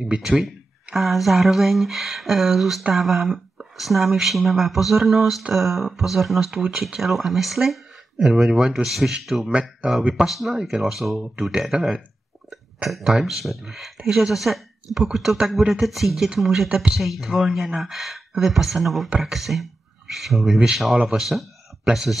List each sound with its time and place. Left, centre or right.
0.0 s speech: centre
6.8 s speech: centre
9.5 s speech: right
10.1 s speech: centre
16.6 s speech: centre
16.9 s speech: centre
20.9 s speech: centre
21.2 s speech: centre